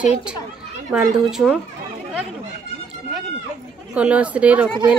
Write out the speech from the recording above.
Seat ବାନ୍ଧୁଛୁଁ। କଲସରେ ରଖବେ।